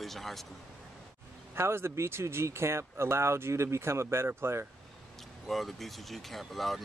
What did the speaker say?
Salesian High School. How has the B2G camp allowed you to become a better player? Well, the B2G camp allowed